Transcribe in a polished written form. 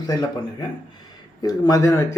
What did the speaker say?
சைடில் பண்ணியிருக்கேன். இதுக்கு மதியானம் வச்சு.